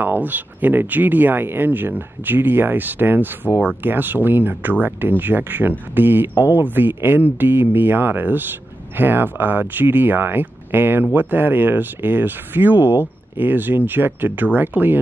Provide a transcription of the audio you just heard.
Valves in a GDI engine. GDI stands for gasoline direct injection. All of the ND Miatas have a GDI, and what that is, is fuel is injected directly